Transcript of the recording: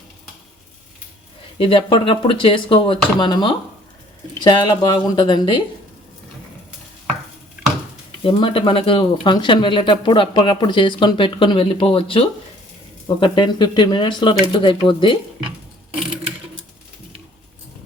ఇది ఎప్పటికప్పుడు చేసుకోవచ్చు మనము, చాలా బాగుంటుందండి. ఎమ్మటి మనకు ఫంక్షన్ వెళ్ళేటప్పుడు అప్పటికప్పుడు చేసుకొని పెట్టుకొని వెళ్ళిపోవచ్చు. ఒక 10-15 మినిట్స్లో రెడీగా అయిపోద్ది.